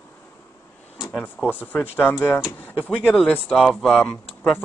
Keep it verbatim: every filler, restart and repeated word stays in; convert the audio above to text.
And of course the fridge down there. If we get a list of um, preferences,